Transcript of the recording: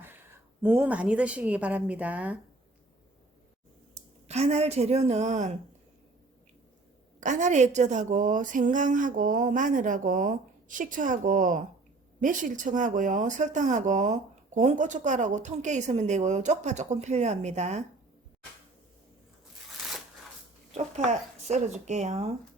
무 많이 드시기 바랍니다. 간할 재료는 까나리 액젓하고 생강하고 마늘하고 식초하고 매실청하고요, 설탕하고 고운 고춧가루하고 통깨 있으면 되고요. 쪽파 조금 필요합니다. 쪽파 썰어줄게요.